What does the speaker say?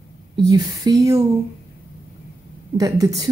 You feel that the two